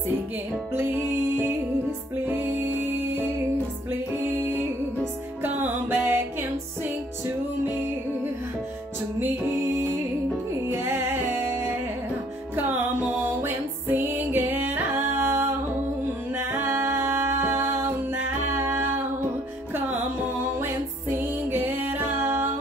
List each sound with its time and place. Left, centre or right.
0.7 s music: right
5.4 s music: right
10.7 s music: right
20.6 s music: right